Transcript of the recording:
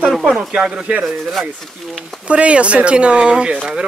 Un po' non che la crociera là che sentivo. Pure io ho sentito. Crociera, però.